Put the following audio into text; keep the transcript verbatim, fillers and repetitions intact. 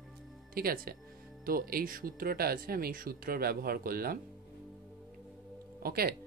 ঠিক আছে? তো এই সূত্রটা আছে, আমি এই সূত্রর ব্যবহার করলাম, ওকে।